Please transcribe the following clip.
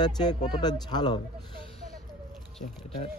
যাচ্ছে কতটা ঝাল হবে। এটা।